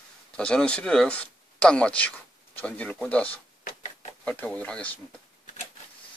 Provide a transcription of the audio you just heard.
자, 저는 수리를 후딱 마치고 전기를 꽂아서 살펴보도록 하겠습니다.